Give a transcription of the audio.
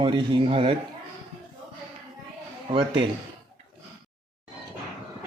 मोहरी, हिंग, हळद व तेल.